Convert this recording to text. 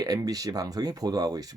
MBC 방송이 보도하고 있습니다.